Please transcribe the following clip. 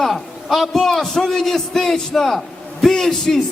Або шовіністична більшість.